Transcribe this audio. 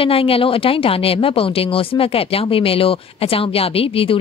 တနိုင်ငံလုံးအတိုင်းအတာနဲ့ မှတ်ပုံတင်ကို စမတ်ကတ်ပြောင်းပေးမယ်လို့ အကြောင်းပြပြီး ပြည်သူ